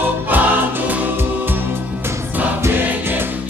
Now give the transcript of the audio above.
Panu, zbawienie.